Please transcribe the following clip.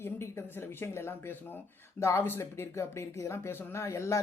Empty கிட்ட வந்து சில விஷயங்கள் எல்லாம் பேசணும், இந்த ஆஃபீஸில் இப்படி இருக்குது அப்படி இருக்குது இதெல்லாம் பேசணும்னா எல்லா.